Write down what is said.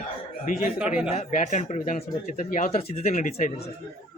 BJP ಕಡೆಯಿಂದ ಬ್ಯಾಟರಾಯನಪುರ ವಿಧಾನಸಭಾ ಕ್ಷೇತ್ರದಲ್ಲಿ ಯಾವ ಥರ ಸಿದ್ಧತೆ ನಡೀತಾ ಇದೆ ಸರ್?